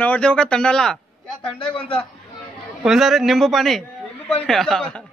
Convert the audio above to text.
नवरदेव का थंडाला? क्या थंड आहे कोणता? कोणता रे? निंबू पाणी. लिंबू पाणी कोणता पण.